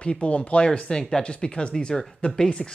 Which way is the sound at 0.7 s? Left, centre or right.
Centre.